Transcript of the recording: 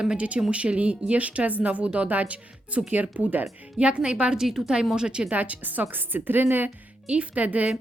Będziecie musieli jeszcze znowu dodać cukier puder. Jak najbardziej tutaj możecie dać sok z cytryny i wtedy